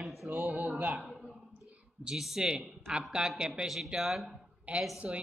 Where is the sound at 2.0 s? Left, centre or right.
Centre.